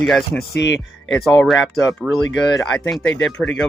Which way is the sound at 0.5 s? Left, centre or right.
Left.